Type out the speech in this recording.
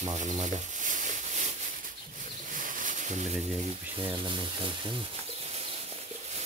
Magnum'a da göndereceği gibi bir şey ayarlamaya çalışıyorum.